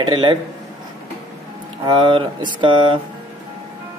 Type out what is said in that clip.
Battery life और इसका।